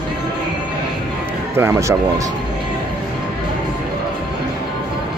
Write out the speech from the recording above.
Don't know how much that was.